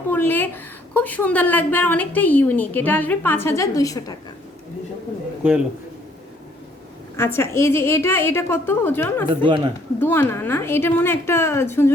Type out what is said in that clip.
পরলে খুব সুন্দর লাগবে আর অনেকটা ইউনিক। এটা আসবে 5200 টাকা। কোয়েল। আচ্ছা, এই যে এটা এটা কত ওজন? এটা দুয়ানা। দুয়ানা না? এটা মনে হয় একটা ঝুনঝুনি।